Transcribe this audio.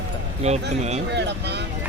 ఇంకా వస్తున్నాయా?